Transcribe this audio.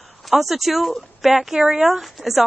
Also too, back area is